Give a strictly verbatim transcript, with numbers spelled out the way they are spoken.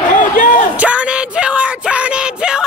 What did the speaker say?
Turn into her! Turn into